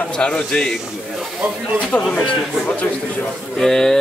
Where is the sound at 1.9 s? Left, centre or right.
Left.